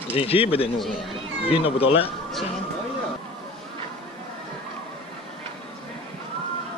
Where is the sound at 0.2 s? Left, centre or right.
Left.